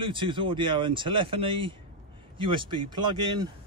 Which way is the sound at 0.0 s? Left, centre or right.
Centre.